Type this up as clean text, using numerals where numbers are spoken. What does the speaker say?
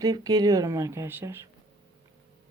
Geliyorum arkadaşlar.